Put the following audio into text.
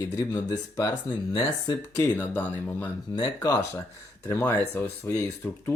Дрібнодисперсний, не сипкий на даний момент, не каша. Тримається ось своєї структури.